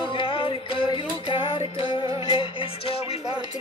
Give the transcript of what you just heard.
Got it, girl, you got it, girl. Yeah, it's till we about to.